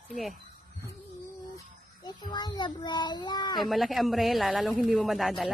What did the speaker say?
Sige. This one, umbrella. Ay, malaki umbrella, lalong hindi mo madadala.